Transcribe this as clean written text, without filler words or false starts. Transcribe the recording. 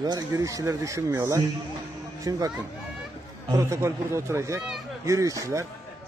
Yürüyüşçüleri düşünmüyorlar. Şimdi bakın, protokol burada oturacak. Yürüyüşçüler.